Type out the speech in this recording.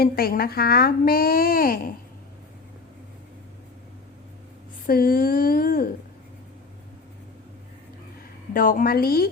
แต่งนะคะ แม่ ซื้อ ดอกมะลิ